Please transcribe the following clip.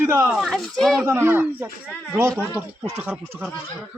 খবর জানা না। রো তোর তো পোস্ট খারাপ, পোস্ট খারাপ, পোস্ট খারাপ।